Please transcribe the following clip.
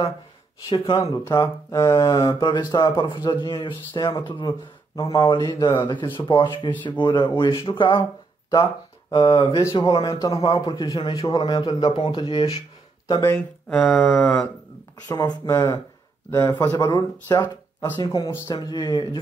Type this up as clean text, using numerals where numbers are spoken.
Checando, tá? Para ver se está parafusadinho aí o sistema, tudo normal ali, daquele suporte que segura o eixo do carro, tá? Ver se o rolamento está normal, porque geralmente o rolamento ali da ponta de eixo também costuma fazer barulho, certo? Assim como o sistema de